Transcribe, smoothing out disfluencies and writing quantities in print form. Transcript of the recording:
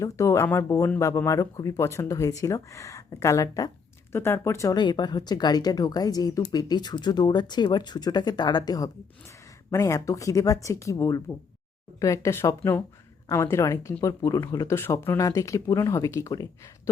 তো আমার বোন বাবা মারও খুবই পছন্দ হয়েছিল কালারটা। তো তারপর চলো এবার হচ্ছে গাড়িটা ঢোকাই, যেহেতু পেটে ছুঁচো দৌড়াচ্ছে, এবার ছুঁচোটাকে তাড়াতে হবে। মানে এত খিদে পাচ্ছে কি বলবো। তো একটা স্বপ্ন আমাদের অনেকদিন পর পূরণ হলো, তো স্বপ্ন না দেখলে পূরণ হবে কি করে? তো।